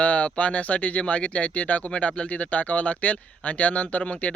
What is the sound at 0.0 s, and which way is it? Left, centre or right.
Speech, left.